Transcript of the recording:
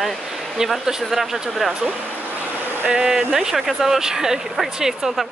Nie warto się zrażać od razu. No i się okazało, że faktycznie chcą tam.